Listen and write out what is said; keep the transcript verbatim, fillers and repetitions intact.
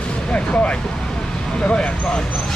来，一包来，一百块钱，一包来。